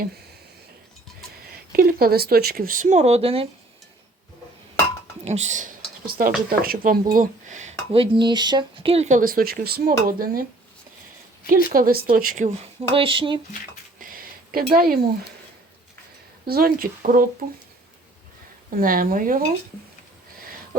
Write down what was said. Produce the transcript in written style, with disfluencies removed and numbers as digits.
Кілька листочків смородини. Ось поставлю так, щоб вам було видніше. Кілька листочків смородини, кілька листочків вишні. Кидаємо зонтик кропу, мнемо його.